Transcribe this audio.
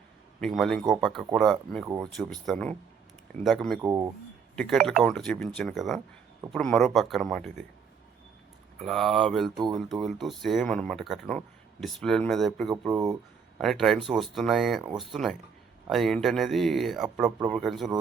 మీకు మళ్ళీ ఇంకో పక్క కూడా మీకు చూపిస్తాను. ఇందాక మీకు టికెట్ల కౌంటర్ చూపించాను కదా, ఇప్పుడు మరో పక్క అనమాట ఇది. అలా వెళ్తూ వెళ్తూ వెళ్తూ సేమ్ అనమాట కట్టడం. డిస్ప్లేల మీద ఎప్పటికప్పుడు అంటే ట్రైన్స్ వస్తున్నాయి వస్తున్నాయి. అది ఏంటనేది అప్పుడప్పుడు కనీసం.